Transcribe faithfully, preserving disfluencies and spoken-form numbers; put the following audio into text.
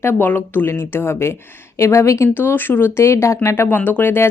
একটা বলক তুলে নিতে হবে। এভাবে কিন্তু শুরুতেই ঢাকনাটা বন্ধ করে দেওয়া।